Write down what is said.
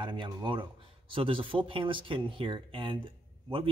Adam Yamamoto. So there's a full painless kit in here, and what we